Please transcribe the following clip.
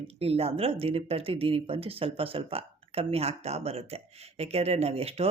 ಇಲ್ಲಾಂದರೂ ದಿನಕ್ಕೆ ಪ್ರತಿ ದಿನಕ್ಕೆ ಬಂದು ಸ್ವಲ್ಪ ಸ್ವಲ್ಪ ಕಮ್ಮಿ ಆಗ್ತಾ ಬರುತ್ತೆ. ಏಕೆಂದರೆ ನಾವು ಎಷ್ಟೋ.